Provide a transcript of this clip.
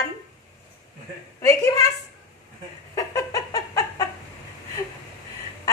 Mriki, Mas.